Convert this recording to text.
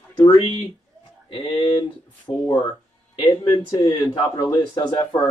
3, and 4. Edmonton, top of the list. How's that for